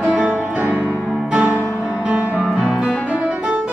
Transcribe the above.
(no speech)